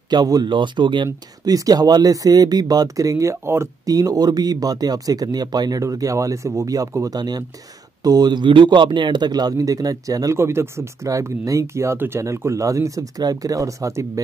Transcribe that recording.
क्या वो लॉस्ट हो गए हैं? तो इसके हवाले से भी बात करेंगे और तीन और भी बातें आपसे करनी है पाई नेटवर्क के हवाले से, वो भी आपको बताने हैं। तो वीडियो को आपने एंड तक लाजमी देखना है। चैनल को अभी तक सब्सक्राइब नहीं किया तो चैनल को लाजमी सब्सक्राइब करें और साथ ही।